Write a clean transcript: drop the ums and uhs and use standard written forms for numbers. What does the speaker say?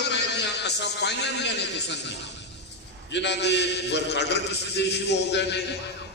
روپے دیاں اساں پائیاں دیاں نیں تساں دیاں، جنہاں دے ورک آرڈر کسے دے ایشو ہو گئے نیں۔